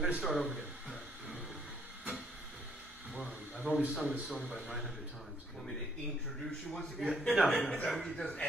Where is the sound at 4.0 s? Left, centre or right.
Centre.